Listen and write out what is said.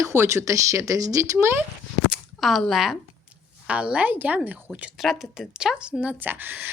Хочу тащити з дітьми, але я не хочу тратити час на це.